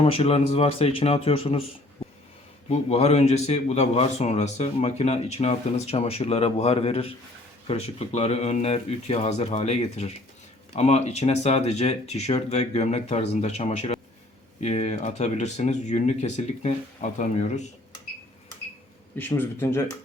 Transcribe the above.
Çamaşırlarınız varsa içine atıyorsunuz. Bu buhar öncesi, bu da buhar sonrası. Makine içine attığınız çamaşırlara buhar verir. Kırışıklıkları önler, ütüye hazır hale getirir. Ama içine sadece tişört ve gömlek tarzında çamaşır atabilirsiniz. Yünlü kesinlikle atamıyoruz. İşimiz bitince.